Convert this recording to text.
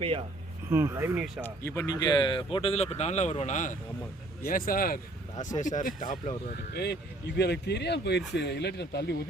Live நியூஸா? இப்போ நீங்க போட்டதுல இப்போ நான்லாம் வருவேனா? ஆமாம். ஏன் சார்? ராசே சார் டாப்பில் வருவார். ஏய், இது எனக்கு தெரியாம போயிருச்சு. இல்லாட்டி நான் தள்ளி.